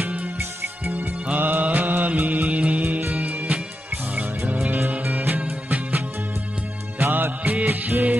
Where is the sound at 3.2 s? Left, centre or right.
Right.